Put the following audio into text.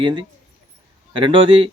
జరిగింది. రెండోది,